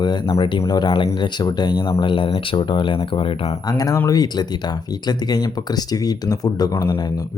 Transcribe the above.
നമ്മുടെ ടീമിൽ ഒരാളെങ്കിലും രക്ഷപ്പെട്ട് കഴിഞ്ഞാൽ നമ്മളെല്ലാവരും രക്ഷപ്പെട്ട പോലെ എന്നൊക്കെ പറയട്ടാ. അങ്ങനെ നമ്മൾ വീട്ടിലെത്തിയിട്ടാ. വീട്ടിലെത്തി കഴിഞ്ഞപ്പോൾ ക്രിസ്റ്റി വീട്ടിൽ നിന്ന് ഫുഡൊക്കെ കൊണ്ടുവന്നിട്ടുണ്ടായിരുന്നു.